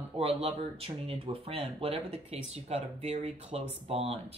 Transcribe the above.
or a lover turning into a friend. Whatever the case, you've got a very close bond.